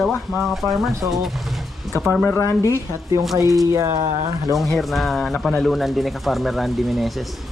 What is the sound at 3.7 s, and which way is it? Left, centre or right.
Speech, right.